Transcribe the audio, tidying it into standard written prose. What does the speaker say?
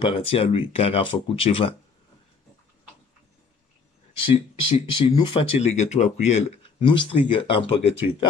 Împărăția lui care a făcut ceva. Și nu face legătura cu el, nu strigă am păcătuit.